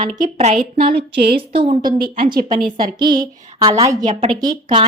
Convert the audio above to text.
ప్రయత్నాలు చేస్తూ ఉంటుంది అని చెప్పనేసరికి అలా ఎప్పటికీ.